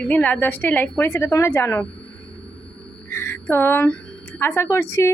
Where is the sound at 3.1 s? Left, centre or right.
Left.